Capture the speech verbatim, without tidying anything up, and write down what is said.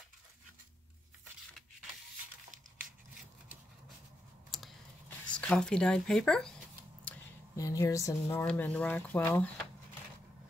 It's coffee dyed paper. And here's a Norman Rockwell.